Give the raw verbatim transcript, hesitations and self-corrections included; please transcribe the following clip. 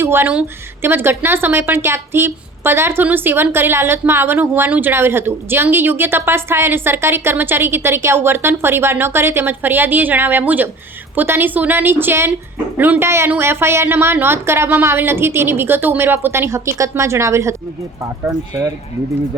હોવાનું તેમજ ઘટના સમયે પણ ક્યાંકથી પદાર્થોનું સેવન કરેલ હાલતમાં આવવાનું હોવાનું જણાવેલ હતું. જે અંગે યોગ્ય તપાસ થાય અને સરકારી કર્મચારી તરીકે આવું વર્તન ફરીવાર ન કરે. તેમજ ફરિયાદીએ જણાવ્યા મુજબ પોતાની સોનાની ચેન લૂંટાયાનું એફઆઈઆરમાં નોંધ કરાવવામાં આવેલ નથી, તેની વિગતો ઉમેરવા પોતાની હકીકતમાં જણાવેલ હતું. જે પાટણ શહેર બી ડિવિઝન.